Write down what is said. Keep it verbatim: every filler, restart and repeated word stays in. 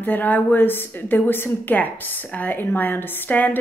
That I was, there were some gaps uh, in my understanding.